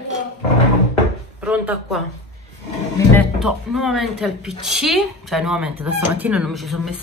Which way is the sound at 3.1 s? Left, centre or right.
Centre.